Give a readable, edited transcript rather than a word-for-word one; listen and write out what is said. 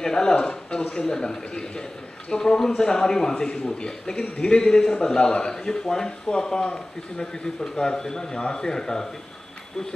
डाला और उसके अंदर डंप कर दिया। तो प्रॉब्लम सर हमारी वहाँ से शुरू होती है, लेकिन धीरे धीरे सर बदलाव आ रहा है। ये पॉइंट्स को आप किसी न किसी प्रकार से ना यहाँ से हटा के कुछ।